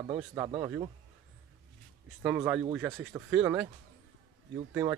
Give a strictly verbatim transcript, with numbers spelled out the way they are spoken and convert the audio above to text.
Cidadão e cidadã, viu? Estamos aí hoje é sexta-feira, né? E eu tenho aqui.